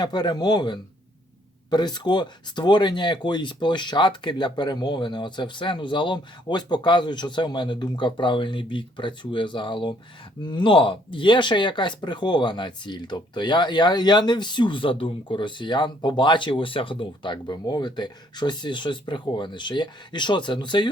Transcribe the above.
Перемовин, створення якоїсь площадки для перемовини, оце все. Ну, загалом, ось показують, що це у мене думка в правильний бік працює загалом. Но є ще якась прихована ціль. Тобто я не всю задумку росіян побачив, осягнув, так би мовити, щось приховане ще є. І що це? Ну це